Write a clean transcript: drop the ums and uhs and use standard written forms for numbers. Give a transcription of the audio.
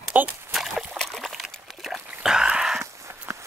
Oh.